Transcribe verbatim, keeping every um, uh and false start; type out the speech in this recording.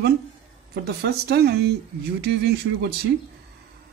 For the first time আমি YouTubing শুরু করছি।